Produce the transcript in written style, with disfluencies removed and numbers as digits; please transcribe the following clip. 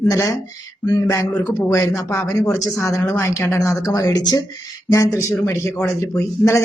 ഇന്നലെ ബാംഗ്ലൂർക്ക് പോവായിരുന്നു. അപ്പോൾ അവന് കുറച്ച് സാധനങ്ങൾ വാങ്ങിക്കാണ്ടായിരുന്നു. അതൊക്കെ മേടിച്ച് ഞാൻ തൃശ്ശൂർ മെഡിക്കൽ കോളേജിൽ പോയി. ഇന്നലെ.